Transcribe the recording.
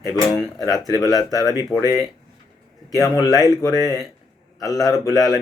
এবং রাত্রেবেলা তারাবি পড়ে কিয়ামুল লাইল করে আল্লাহ রাব্বুল আলামিন।